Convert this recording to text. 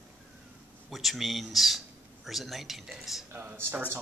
Which means, or is it 19 days? Starts